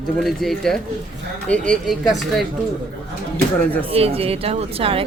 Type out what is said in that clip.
যেমন এই যে এটা, এই কাজটা একটু ডিফারেন্স আছে। এই যে এটা হচ্ছে।